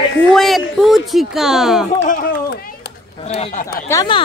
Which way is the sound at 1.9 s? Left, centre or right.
Left.